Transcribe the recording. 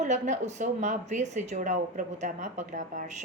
લગ્ન ઉત્સવમાં 20 જોડાઓ પ્રભુતામાં પગલાં પાડશે.